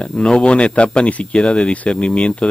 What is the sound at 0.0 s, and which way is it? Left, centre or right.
Speech, centre.